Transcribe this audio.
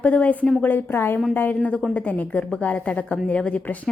40 വയസ്സിന് മുകളിൽ പ്രായമുണ്ടായിരുന്നതുകൊണ്ട് തന്നെ ഗർഭകാലത്തടക്കം നിരവധി പ്രശ്നങ്ങൾ.